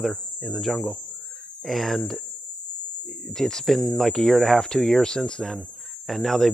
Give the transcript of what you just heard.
In the jungle. And it's been like a year and a half, 2 years since then. And now they've